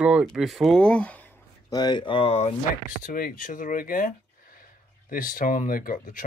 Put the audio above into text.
Like before, they are next to each other again. This time they've got the